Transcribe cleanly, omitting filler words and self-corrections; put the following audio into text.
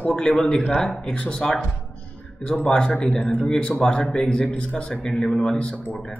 Support level दिख रहा है 160, 162 ही रहना, क्योंकि 162 पे एग्जैक्ट इसका सेकेंड लेवल वाली सपोर्ट है।